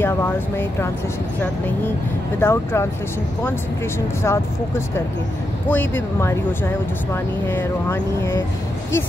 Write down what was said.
आवाज़ में, ट्रांसलेशन के साथ नहीं, without translation, concentration के साथ फोकस करके, कोई भी बीमारी हो, चाहे वो जिस्मानी है, रूहानी है, किसी।